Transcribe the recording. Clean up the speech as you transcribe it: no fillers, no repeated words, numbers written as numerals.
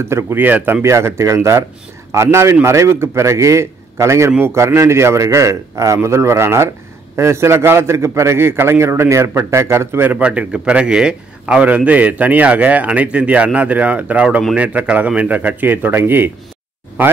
திற்குரிய தம்பியாக திகழ்ந்தார். அண்ணாவின் மறைவுக்கு பிறகு கலைஞர் மு. கருணாநிதி அவர்கள் முதல்வரானார். சில காலத்திற்கு பிறகு கலைஞருடன் ஏற்பட்ட கருத்து வேறுபாட்டிற்கு பிறகு அவர் தனியாக அனைத்து இந்திய அண்ணா திராவிட முன்னேற்றக் கழகம் என்ற கட்சியை தொடங்கி.